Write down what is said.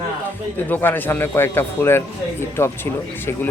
তো দোকানের সামনে কয়েকটা ফুলের টব ছিল, সেগুলি।